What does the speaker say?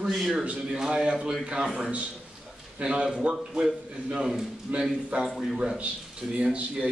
3 years in the Ohio Athletic Conference, and I have worked with and known many faculty reps to the NCAA.